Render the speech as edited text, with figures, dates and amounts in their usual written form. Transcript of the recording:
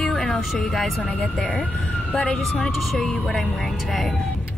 And I'll show you guys when I get there. But I just wanted to show you what I'm wearing today.